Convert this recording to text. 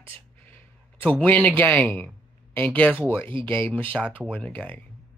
to win the game. And guess what? He gave him a shot to win the game.